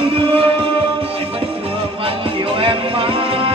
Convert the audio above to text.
Anh vẫn thương, vẫn yêu em mãi.